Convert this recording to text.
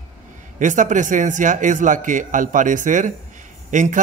Esta presencia es la que, al parecer,